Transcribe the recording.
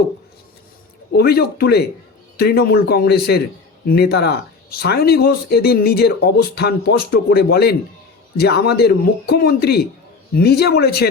অভিযোগ তুলে তৃণমূল কংগ্রেসের নেতারা। সায়নী ঘোষ এদিন নিজের অবস্থান স্পষ্ট করে বলেন যে আমাদের মুখ্যমন্ত্রী নিজে বলেছেন।